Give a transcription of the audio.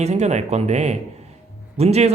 생겨날 건데 문제에서.